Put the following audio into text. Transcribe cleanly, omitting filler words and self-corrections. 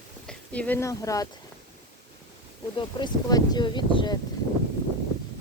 І виноград. Буду оприскувати його від Джет.